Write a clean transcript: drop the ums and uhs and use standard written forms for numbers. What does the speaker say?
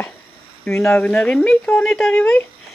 1h, 1h30 qu'on est arrivé.